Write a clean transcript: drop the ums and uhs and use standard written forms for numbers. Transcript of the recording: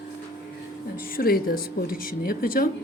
Yani şurayı da spor dikişini yapacağım.